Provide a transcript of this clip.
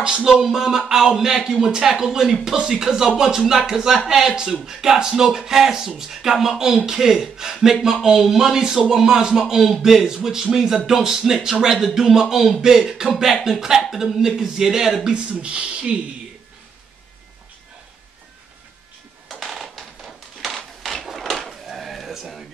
Slow mama, I'll mack you and tackle any pussy cause I want to, not cause I had to. Got no hassles, got my own kid. Make my own money, so I minds my own biz, which means I don't snitch. I'd rather do my own bid. Come back then clap at them niggas, yeah, that'll be some shit. That sounded